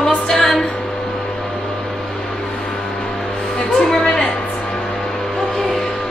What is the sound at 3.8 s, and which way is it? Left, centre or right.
Music, centre.